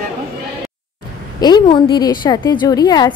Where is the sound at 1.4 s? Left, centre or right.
Centre.